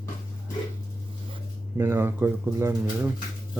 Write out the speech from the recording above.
Ben alkol kullanmıyorum.